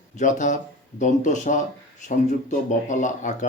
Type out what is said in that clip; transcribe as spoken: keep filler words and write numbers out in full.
যথা দন্তসা সংযুক্ত বফলা আকার।